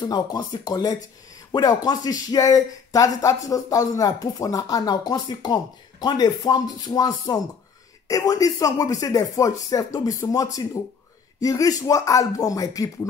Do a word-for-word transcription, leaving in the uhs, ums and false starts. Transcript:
Una come still collect, wey dem come still share thirty thirty thousand naira put for una hand, now come still come come dey form one song. Even this song wey be say dem forge sef no be small thing o. E reach one album, my people.